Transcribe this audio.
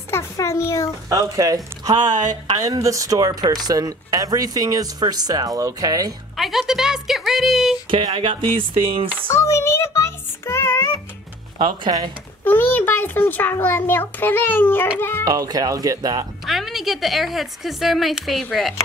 Stuff from you. Okay. Hi, I'm the store person. Everything is for sale, okay? I got the basket ready. Okay, I got these things. Oh, we need to buy a skirt. Okay. We need to buy some chocolate milk. Put it in your bag. Okay, I'll get that. I'm going to get the Airheads because they're my favorite.